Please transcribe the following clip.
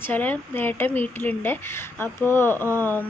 വെച്ചാൽ ഏട്ടൻ വീട്ടിലുണ്ട്. അപ്പോൾ.